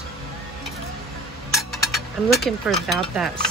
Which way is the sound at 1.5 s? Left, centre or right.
Centre.